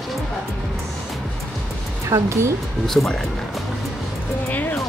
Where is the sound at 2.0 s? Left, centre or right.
Right.